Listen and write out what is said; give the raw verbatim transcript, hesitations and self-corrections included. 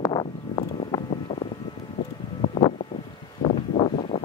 (no speech)